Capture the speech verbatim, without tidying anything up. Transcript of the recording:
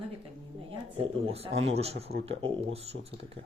Кабміну. Я цитую ООС. А ну так, як розшифруйте ООС, що це таке?